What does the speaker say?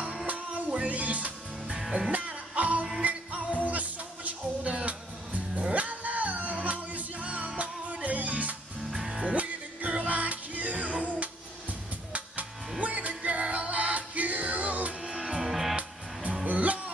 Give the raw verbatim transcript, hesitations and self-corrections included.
My ways, and now I'm getting older, so much older. I love all these young boy days with a girl like you, with a girl like you. Lord.